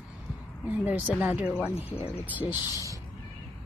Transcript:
And there's another one here, which is